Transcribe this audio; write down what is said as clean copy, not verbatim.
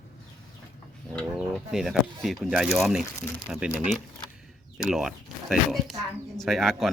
โอ้นี่นะครับที่คุณยายย้อมนี่มันเป็นอย่างนี้ เป็นหลอดใส่หลอด ใส่อากอน